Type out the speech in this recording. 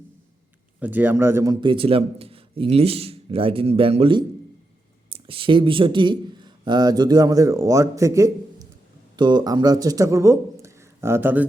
যে আমরা যেমন পেয়েছিলাম English, right in Bengali, সেই বিষয়টি যদিও আমাদের ওয়ার্ড থেকে, তো আমরা চেষ্টা করব তাদের।